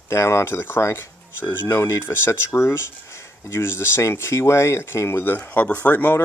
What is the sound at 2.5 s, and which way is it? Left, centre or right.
Speech, left.